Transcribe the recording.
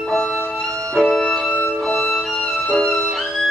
(no speech)